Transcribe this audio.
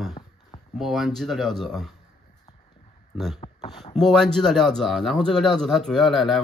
磨弯机的料子啊，那磨弯机的料子啊，然后这个料子它主要来。